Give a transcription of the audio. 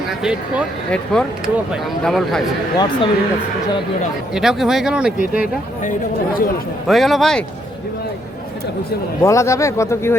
84 84 55। 55। হোয়াটসঅ্যাপে ইনশাআল্লাহ দুটো আছে। এটাও কি হয়ে গেল নাকি? এটা এটা হ্যাঁ, এটা কোনো হয়েছে বলে সব। হয়ে গেল ভাই? এটা হয়েছে মনে হয়। বলা যাবে কত কি?